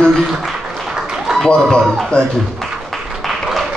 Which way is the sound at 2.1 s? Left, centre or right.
Left.